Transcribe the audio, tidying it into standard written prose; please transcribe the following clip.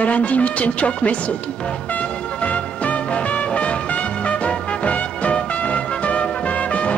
Öğrendiğim için çok mesudum.